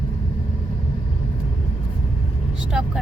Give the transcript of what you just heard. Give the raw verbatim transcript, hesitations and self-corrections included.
Stop.